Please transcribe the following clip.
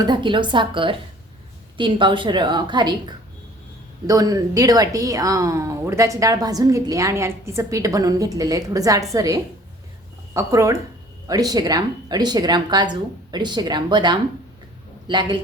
अर्धा किलो साखर, 3 पावशेर खारीक, 1.5 वाटी उडदाची डाळ भाजून घेतली आणि तिचं पीठ बनवून घेतलेलं आहे, थोडं जाडसर आहे. अक्रोड 250 ग्राम, 250 ग्राम काजू, 250 ग्राम बदाम, लागेल.